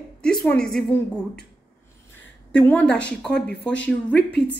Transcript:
This one is even good. The one that she cut before, she rip it.